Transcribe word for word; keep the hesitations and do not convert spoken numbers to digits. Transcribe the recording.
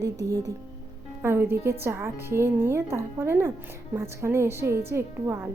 দিয়ে দিই। আর ওইদিকে চা খেয়ে নিয়ে তারপরে না মাঝখানে এসে এই যে একটু আলু।